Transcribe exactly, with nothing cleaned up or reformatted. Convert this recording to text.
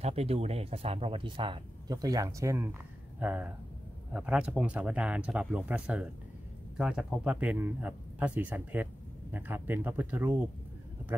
ถ้าไปดูในเอกสารประวัติศาสตร์ ยกตัวอย่างเช่น พระราชพงศาวดารฉบับหลวงประเสริฐ ก็จะพบว่าเป็นพระศรีสรรเพชรนะครับ เป็นพระพุทธรูปประ